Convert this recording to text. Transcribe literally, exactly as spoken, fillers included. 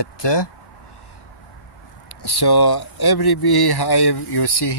So every beehive you see.